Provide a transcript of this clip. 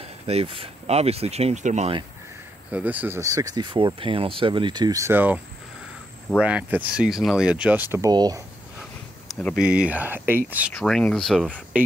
They've obviously changed their mind. So this is a 64 panel, 72 cell rack that's seasonally adjustable. It'll be 8 strings of